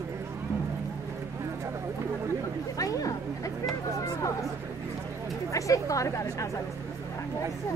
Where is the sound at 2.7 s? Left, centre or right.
Left.